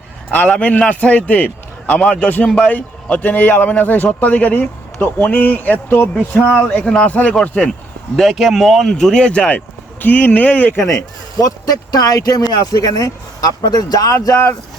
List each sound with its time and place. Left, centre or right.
0.3 s a man's voice: left
7.7 s speech: centre
10.0 s a man's voice: left
10.8 s speech: left
11.3 s speech: left